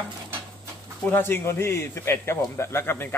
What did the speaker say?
ผู้ท้าชิงคนที่ 11 ครับผมแล้วก็เป็น